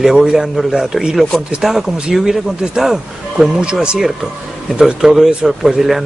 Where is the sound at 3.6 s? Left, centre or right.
Centre.